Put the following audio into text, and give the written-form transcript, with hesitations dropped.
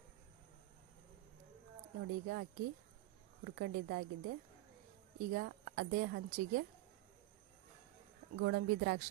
ನೋಡಿ, ಈಗ ಅಕ್ಕಿ ಹುರ್ಕೊಂಡಿದ್ದಾಗಿದೆ. ಈಗ ಅದೇ ಹಂಚಿಗೆ ಗೋಡಂಬಿ ದ್ರಾಕ್ಷಿ.